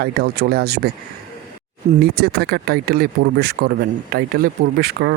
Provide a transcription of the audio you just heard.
Title চলে আসবে। নিচে থাকা টাইটেলে প্রবেশ করবেন। টাইটেলে প্রবেশ করার